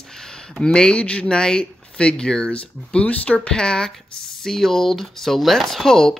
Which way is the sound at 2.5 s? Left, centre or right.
Left.